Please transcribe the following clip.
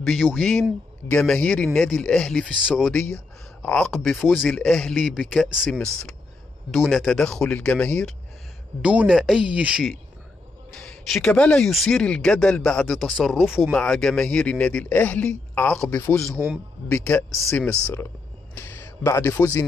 بيهين جماهير النادي الأهلي في السعودية عقب فوز الأهلي بكأس مصر دون تدخل الجماهير، دون أي شيء. شيكابالا يثير الجدل بعد تصرفه مع جماهير النادي الأهلي عقب فوزهم بكأس مصر. بعد فوز.